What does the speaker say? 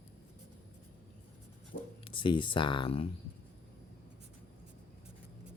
43